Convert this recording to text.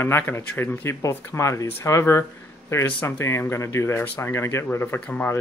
I'm not going to trade and keep both commodities. However, there is something I'm going to do there, so I'm going to get rid of a commodity.